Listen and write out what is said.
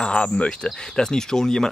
Haben möchte, dass nicht schon jemand